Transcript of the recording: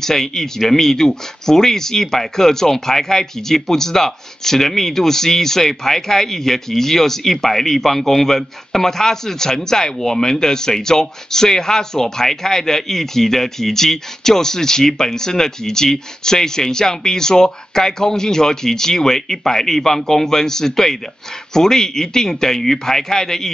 乘以液体的密度，浮力是100克重，排开体积不知道，水的密度是1，所以排开液体的体积就是100立方公分。那么它是沉在我们的水中，所以它所排开的液体的体积就是其本身的体积。所以选项 B 说该空心球体积为100立方公分是对的。浮力一定等于排开的液。